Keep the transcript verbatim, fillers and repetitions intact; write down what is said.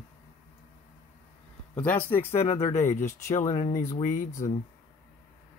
But that's the extent of their day, just chilling in these weeds and